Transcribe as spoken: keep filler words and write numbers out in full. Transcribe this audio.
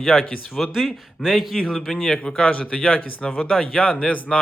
Якість води, на якій глибині, як ви кажете, якісна вода, я не знаю.